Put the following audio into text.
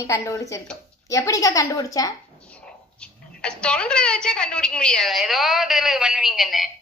கண்டுபிடிச்சிருக்கோம். எப்படிக்கா கண்டுபிடிச்ச? சொல்றத வச்சே கண்டுபிடிக்க முடியாதா? ஏதோ இதுல பண்ணுவீங்கன்னு.